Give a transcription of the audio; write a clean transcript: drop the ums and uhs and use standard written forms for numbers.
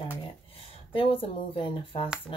Chariot. There was a move in fast enough.